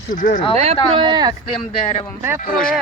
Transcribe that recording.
Де А от там проект? от з тим деревом. Де проект?